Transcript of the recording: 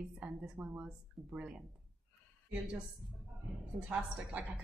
And this one was brilliant. Feel just fantastic. Like I